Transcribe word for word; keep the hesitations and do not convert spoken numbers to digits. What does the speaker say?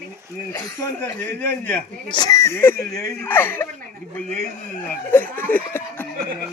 నేను కూర్చోంటే లేదండి, లేదు లేదు, ఇప్పుడు లేదు నాకు.